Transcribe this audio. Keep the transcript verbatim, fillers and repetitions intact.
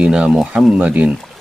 Muhammadin.